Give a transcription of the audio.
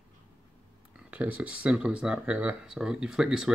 Okay, so it's simple as that really. So you flick your switch.